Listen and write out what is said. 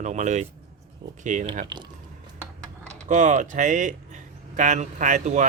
ออกมาเลย โอเคนะครับ ก็ใช้ การคลายตัว